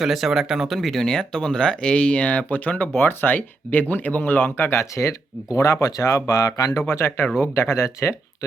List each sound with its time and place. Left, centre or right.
0.0 s speech: centre; by 6.8 s left
6.8 s speech: left